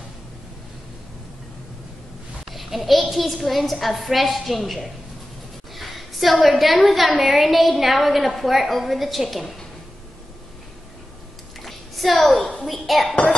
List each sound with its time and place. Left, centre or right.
2.5 s a woman's voice: centre
11.6 s a sound: centre
12.2 s a woman's voice: centre
12.6 s a woman's voice: centre